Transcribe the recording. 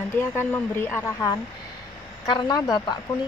Nanti akan memberi arahan karena bapakku nih.